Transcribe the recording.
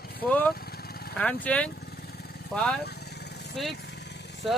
4, hand change, 5, 6, 7.